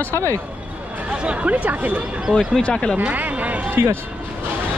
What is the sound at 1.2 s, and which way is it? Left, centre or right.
Speech, right.